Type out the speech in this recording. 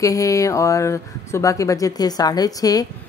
हैं और सुबह के बजे थे 6:30।